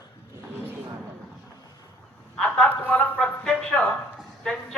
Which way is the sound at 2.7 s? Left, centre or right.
Left.